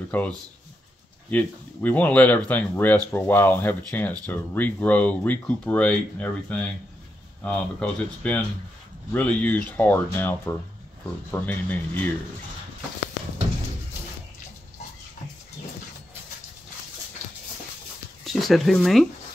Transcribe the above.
Because we want to let everything rest for a while and have a chance to regrow, recuperate and everything, because it's been really used hard now for many, many years. She said, who, me?